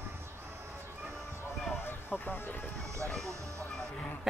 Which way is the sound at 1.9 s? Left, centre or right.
Left.